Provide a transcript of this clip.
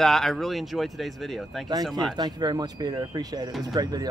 I really enjoyed today's video. Thank you so much. Thank you very much, Peter. I appreciate it. It was a great video.